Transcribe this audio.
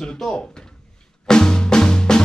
ると。